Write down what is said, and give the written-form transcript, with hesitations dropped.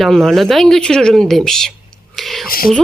Yılanlarla ben götürürüm demiş. Uzun.